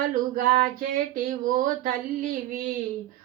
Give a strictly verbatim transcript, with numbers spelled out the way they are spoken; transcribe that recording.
చేటి ఓ తల్లివి.